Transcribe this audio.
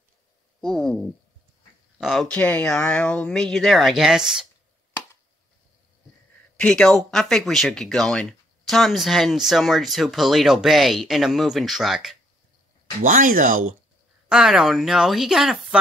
Ooh. Okay, I'll meet you there, I guess. Pico, I think we should get going. Tom's heading somewhere to Paleto Bay in a moving truck. Why, though? I don't know. He gotta